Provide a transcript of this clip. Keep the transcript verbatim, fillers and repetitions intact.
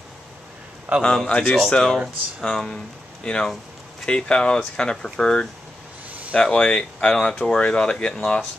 I love um, I do sell. Um, you know, PayPal is kind of preferred. That way I don't have to worry about it getting lost.